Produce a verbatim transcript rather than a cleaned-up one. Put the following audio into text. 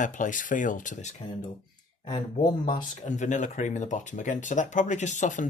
Fireplace feel to this candle. And warm musk and vanilla cream in the bottom again. So that probably just softened.